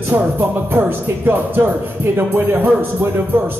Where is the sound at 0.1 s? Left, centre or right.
Right.